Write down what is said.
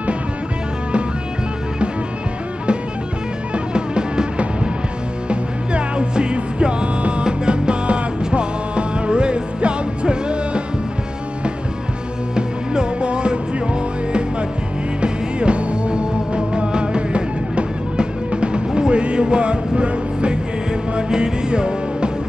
Now she's gone and my car is gone too. No more joy in my GTO. We were cruising in my GTO.